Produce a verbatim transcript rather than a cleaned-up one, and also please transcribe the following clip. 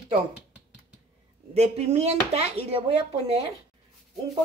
De pimienta y le voy a poner un poquito.